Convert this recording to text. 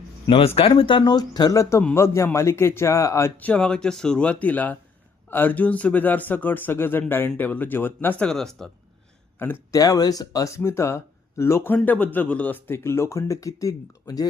नमस्कार मित्रांनो, ठरलं तर मग या मालिकेच्या आजच्या भागाच्या सुरुवातीला अर्जुन सुभेदार सकट सगळेजण डायनिंग टेबलवर जेवत नाश्ता करत असतात आणि त्यावेळेस अस्मिता लोखंडेबद्दल बोलत असते की लोखंड किती म्हणजे.